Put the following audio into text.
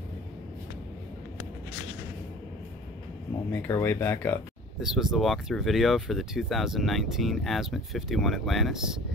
And we'll make our way back up. This was the walkthrough video for the 2019 Azimut 51 Atlantis.